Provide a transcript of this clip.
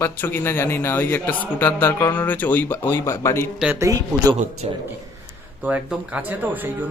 পাচ্ছ কিনা জানি না, ওই যে একটা স্কুটার দাঁড় করানো রয়েছে, ওই বাড়িটাতেই পুজো হচ্ছে আর কি। তো একদম কাছে তো সেই জন্য।